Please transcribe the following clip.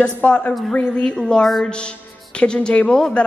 Just bought a really large kitchen table that